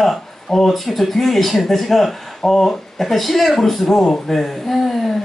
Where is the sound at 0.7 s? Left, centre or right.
Centre.